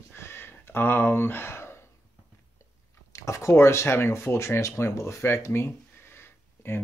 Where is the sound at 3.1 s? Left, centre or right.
Left.